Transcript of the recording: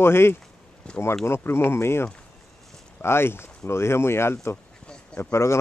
Cogí, como algunos primos míos. Ay, lo dije muy alto. Espero que no.